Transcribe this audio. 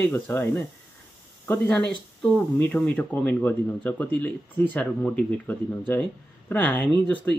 छ हैन। कतिजना यस्तो मिठो मिठो कमेन्ट गरिदिनुहुन्छ, कतिले यति साह्रो मोटिभेट गरिदिनुहुन्छ है। तर हामी जस्तो।